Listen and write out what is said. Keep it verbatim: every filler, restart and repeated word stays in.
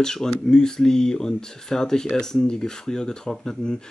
Und Müsli und Fertigessen, die gefriergetrockneten.